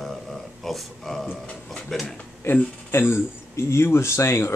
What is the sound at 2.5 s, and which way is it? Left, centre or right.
Speech, left.